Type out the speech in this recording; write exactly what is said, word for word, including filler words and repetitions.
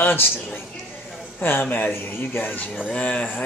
Constantly. I'm out of here. You guys are... Uh,